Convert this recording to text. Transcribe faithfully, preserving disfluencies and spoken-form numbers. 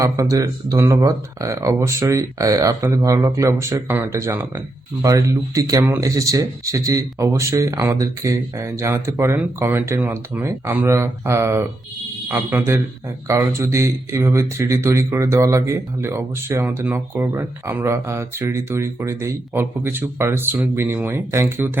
আপনাদের ধন্যবাদ। অবশ্যই আপনাদের ভালো লাগলে অবশ্যই কমেন্টে জানাবেন। বাড়ির লুকটি কেমন এসেছে সেটি অবশ্যই আমাদেরকে জানাতে পারেন কমেন্টের মাধ্যমে। আমরা আপনাদের কারো যদি এইভাবে থ্রিডি তৈরি করে দেওয়া লাগে তাহলে অবশ্যই আমাদের নক করবেন, আমরা থ্রিডি তৈরি করে দেই অল্প কিছু পারিশ্রমিক বিনিময়ে। Thank you.